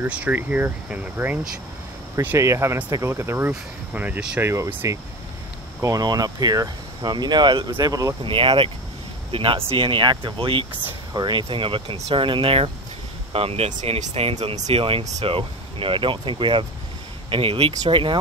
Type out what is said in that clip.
Street here in LaGrange. Appreciate you having us take a look at the roof. I want to just show you what we see going on up here. You know, I was able to look in the attic, did not see any active leaks or anything of a concern in there. Didn't see any stains on the ceiling, so, you know, I don't think we have any leaks right now.